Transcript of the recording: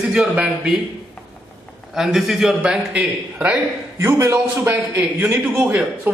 This is your bank B and this is your bank A, right? You belongs to bank A. You need to go here. So